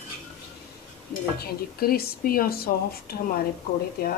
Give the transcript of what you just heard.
ये देखें जी, क्रिस्पी और सॉफ्ट हमारे पकौड़े तैयार।